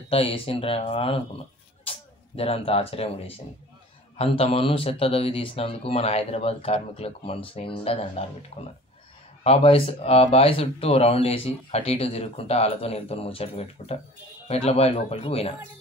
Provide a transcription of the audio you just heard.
చెత్త వేసిండ్రా అని అనుకున్నా. జరంత ఆశ్చర్యం వేసింది. అంత మన్ను చెత్త దవ్వి తీసినందుకు మన హైదరాబాద్ కార్మికులకు మనసు నిండా దండాలు పెట్టుకున్నా. ఆ బాయ్ చుట్టూ రౌండ్ వేసి అటు ఇటు తిరుగుకుంటా వాళ్ళతో వీళ్ళతో ముచ్చట్లు పెట్టుకుంటా మెట్ల బావి లోపలికి పోయినా.